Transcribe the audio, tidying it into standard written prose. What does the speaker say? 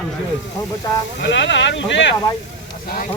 650. 650 ભાઈ.